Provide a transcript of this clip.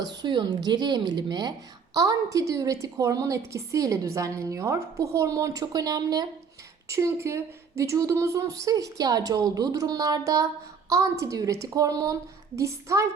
Suyun geri emilimi antidiüretik hormon etkisiyle düzenleniyor. Bu hormon çok önemli. Çünkü vücudumuzun su ihtiyacı olduğu durumlarda antidiüretik hormon distal